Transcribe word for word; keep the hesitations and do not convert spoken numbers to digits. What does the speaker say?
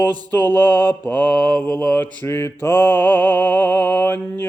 Апостола Павла читання.